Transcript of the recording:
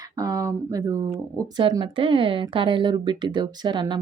ಇದು ಉಪ್ಸಾರು ಮತ್ತು ಖಾರ ಎಲ್ಲ ರುಬ್ಬಿಟ್ಟಿದ್ದೆ, ಉಪ್ಸಾರು ಅನ್ನ.